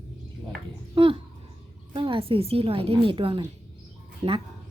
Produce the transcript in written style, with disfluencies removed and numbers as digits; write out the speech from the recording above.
400 ติ เออ ก็ว่าซื้อ 400 ได้มีดดวงนั่น หนัก